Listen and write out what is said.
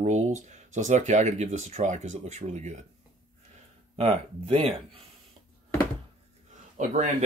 Rules. So I said, okay, I got to give this a try because it looks really good. All right, then a